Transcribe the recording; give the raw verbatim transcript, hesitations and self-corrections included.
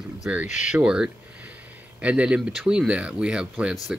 very short. And then in between that, we have plants that